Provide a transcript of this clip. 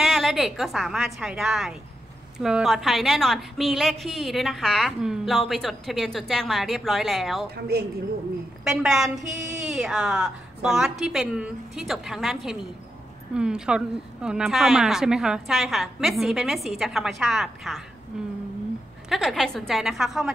และเด็กก็สามารถใช้ได้ เลิศ ปลอดภัยแน่นอน มีเลขที่ด้วยนะคะ เราไปจดทะเบียนจดแจ้งมาเรียบร้อยแล้ว ทำเองที่ลูกนี่ เป็นแบรนด์ที่บอสที่เป็นที่จบทางด้านเคมี เขาเอานำเข้ามาใช่ไหมคะ ใช่ค่ะ เม็ดสีเป็นเม็ดสีจากธรรมชาติค่ะ ถ้าเกิดใครสนใจนะคะ เข้ามา